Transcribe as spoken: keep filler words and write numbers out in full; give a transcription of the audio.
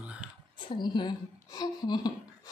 Seneng.